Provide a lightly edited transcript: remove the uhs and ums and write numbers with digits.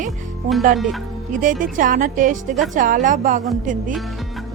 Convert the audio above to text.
ఉండండి. ఇదైతే చాలా టేస్ట్గా చాలా బాగుంటుంది.